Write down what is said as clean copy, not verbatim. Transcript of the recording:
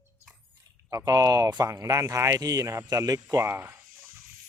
แล้วก็ฝั่งด้านท้ายที่นะครับ จะลึกกว่า